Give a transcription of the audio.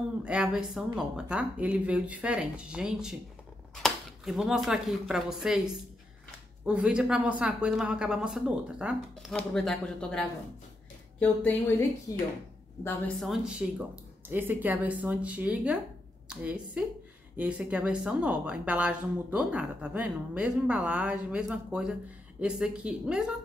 É a versão nova, tá? Ele veio diferente. Gente, eu vou mostrar aqui pra vocês. O vídeo é pra mostrar uma coisa, mas eu vou acabar mostrando outra, tá? Vou aproveitar que hoje eu tô gravando. Que eu tenho ele aqui, ó, da versão antiga, ó. Esse aqui é a versão antiga, esse. E esse aqui é a versão nova. A embalagem não mudou nada, tá vendo? Mesma embalagem, mesma coisa. Esse aqui, mesma